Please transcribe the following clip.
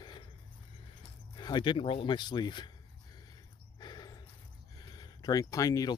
I didn't roll up my sleeve. Drank pine needle.